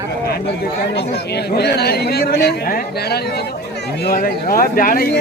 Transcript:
ಬೇಡ.